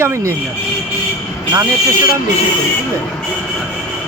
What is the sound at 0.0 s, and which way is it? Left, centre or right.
Speech, right.